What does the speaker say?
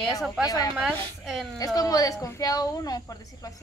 Eso pasa más en Es como desconfiado uno, por decirlo así.